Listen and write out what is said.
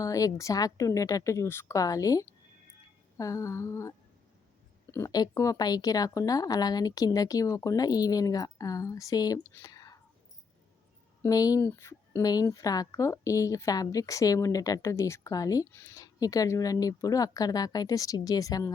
Exact ఉండేటట్టు చూసుకోవాలి. ఎక్కువ పైకి రాకుండా అలాగని కిందకి పోకుండా ఈవెన్గా same main frock ఈ ఫ్యాబ్రిక్ సేమ్ ఉండేటట్టు తీసుకోవాలి. ఇక్కడ చూడండి, ఇప్పుడు అక్కడ దాకా అయితే స్టిచ్ చేసాం.